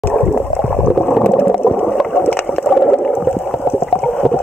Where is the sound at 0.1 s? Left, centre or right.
Centre.